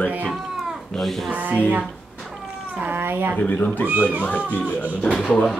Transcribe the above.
Like it. Now you can see. Sayang. Okay, we don't take because he's not happy. I don't take. Hold on.